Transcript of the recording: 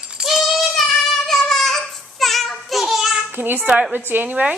Can you start with January?